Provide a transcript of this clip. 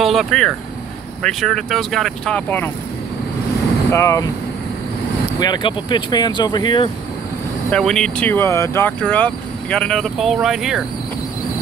Up here. Make sure that those got a top on them. We got a couple pitch pans over here that we need to doctor up. You got another pole right here.